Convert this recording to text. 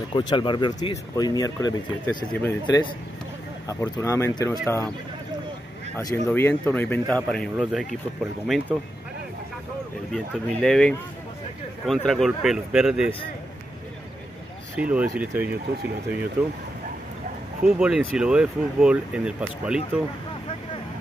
Cocha al Barbie Ortiz, hoy miércoles 27 de septiembre de 3. Afortunadamente no está haciendo viento, no hay ventaja para ninguno de los dos equipos por el momento. El viento es muy leve. Contragolpe los verdes. Siloé City TV en YouTube, Siloé TV en YouTube. Fútbol en Siloé, fútbol en el Pascualito.